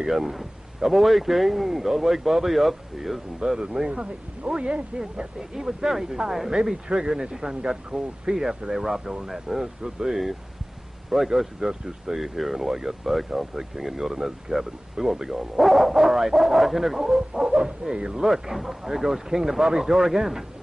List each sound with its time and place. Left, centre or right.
0.1 s speech: centre
3.4 s speech: right
5.5 s speech: centre
9.8 s speech: centre
11.3 s speech: centre; by 18.2 s right
18.2 s speech: centre